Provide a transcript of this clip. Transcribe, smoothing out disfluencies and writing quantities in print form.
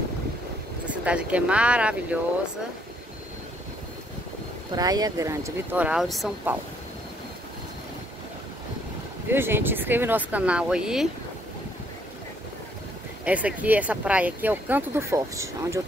Essa cidade aqui é maravilhosa. Praia Grande, litoral de São Paulo. Viu, gente? Inscreva no nosso canal aí. Essa praia aqui é o Canto do Forte, onde eu